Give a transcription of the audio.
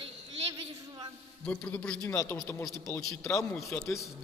Лебедев Иван. Вы предупреждены о том, что можете получить травму и всю ответственность.